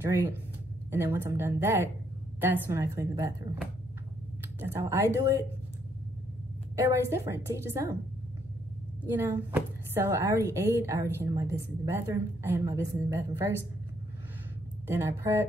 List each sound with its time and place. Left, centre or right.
0.0 s a woman's voice: centre
6.8 s a woman's voice: centre
9.1 s a woman's voice: centre
14.9 s a woman's voice: centre